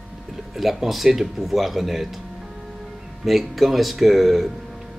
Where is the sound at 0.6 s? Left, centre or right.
Centre.